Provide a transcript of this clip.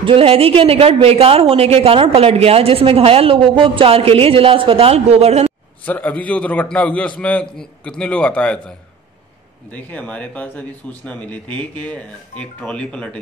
जुलहदी के निकट बेकार होने के कारण पलट गया, जिसमें घायल लोगों को उपचार के लिए जिला अस्पताल गोवर्धन। सर, अभी जो दुर्घटना हुई है उसमें कितने लोग हताहत हैं? देखिए, हमारे पास अभी सूचना मिली थी कि एक ट्रॉली पलट।